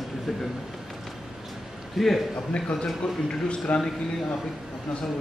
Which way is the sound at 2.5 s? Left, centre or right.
Left.